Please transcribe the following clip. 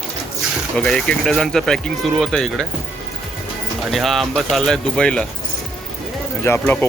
बघा, एक एक डझनचं पॅकिंग सुरू होतं इकडे आणि हा आंबा चाललाय दुबईला, म्हणजे आपला.